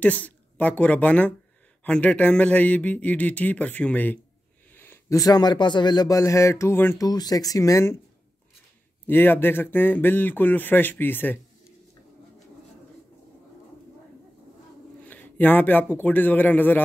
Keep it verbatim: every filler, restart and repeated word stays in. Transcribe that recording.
TISS पाको रबाना hundred M L है, ये भी E D T perfume है ये। दूसरा हमारे पास अवेलेबल है two one two sexy man, ये आप देख सकते हैं बिल्कुल फ्रेश पीस है। यहाँ पे आपको कोडेज वगैरह नज़र आ।